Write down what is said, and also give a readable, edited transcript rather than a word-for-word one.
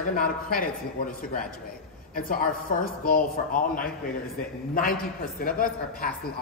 Amount of credits in order to graduate. And so our first goal for all ninth graders is that 90% of us are passing.